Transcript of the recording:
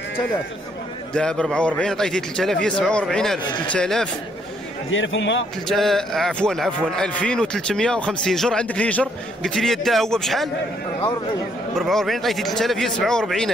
3000. دابا 44 عطيتي 3000 هي 47000. 3000 دايرة فمها. عفوا 2350. جر عندك لي جر، قلت لي دا هو بشحال؟ 44. ب 44 عطيتي 3000 هي 47.